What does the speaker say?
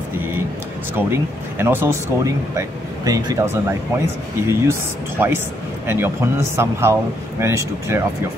The Scolding, and also Scolding by paying 3000 life points. If you use twice and your opponent somehow manage to clear off your